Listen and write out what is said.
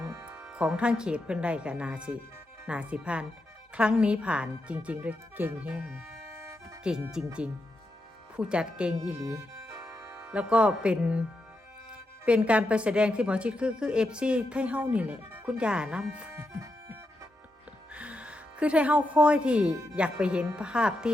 ของทางเขตเพิ่นได้ก็น่าสิผ่าน ครั้งนี้ผ่านจริงๆ ด้วย เก่งแฮง เก่งจริงๆ ผู้จัดเก่งอีหลี แล้วก็เป็นการไปแสดงที่หมอชิต คือเอฟซีไทเฮานี่แหละ คุณย่านำ คือไทเฮาคอยที่อยากไปเห็นภาพที่